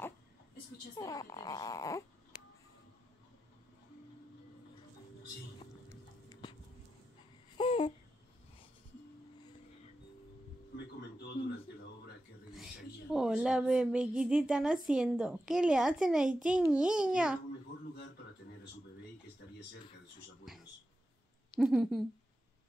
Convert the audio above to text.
¿Escuchaste lo que te dije? Sí. Me comentó durante la obra que regresaría a Hola, bebé, ¿qué te están haciendo? ¿Qué le hacen a este niño? Era un mejor lugar para tener a su bebé y que estaría cerca de sus abuelos.